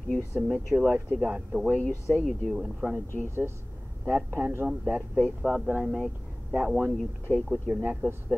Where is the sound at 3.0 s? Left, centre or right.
Left.